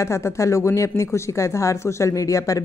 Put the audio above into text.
था तथा लोगों ने अपनी खुशी का इजहार सोशल मीडिया पर।